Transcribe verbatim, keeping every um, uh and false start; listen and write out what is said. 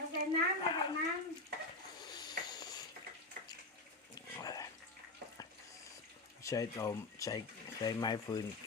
ใส่น้ำใส่น้ ใช้เตาใช้ใช้ไม้ฟืน